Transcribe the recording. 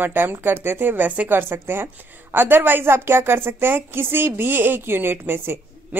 Attempt करते थे वैसे कर सकते हैं। अदरवाइज आप क्या कर सकते हैं, किसी भी एक यूनिट में से।